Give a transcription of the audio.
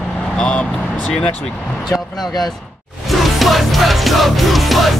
See you next week. Ciao for now, guys. Two slice special, two slice.